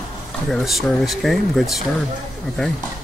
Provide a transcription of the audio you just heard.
I got a service game. Good serve. Okay.